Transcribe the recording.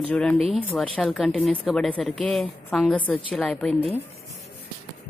చూడండి, వర్షాలు కంటిన్యూస్గా పడేసరికి ఫంగస్ వచ్చి ఇలా అయిపోయింది.